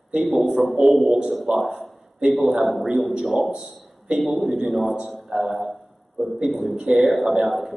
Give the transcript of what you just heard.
People from all walks of life. People who have real jobs, people who do not, people who care about the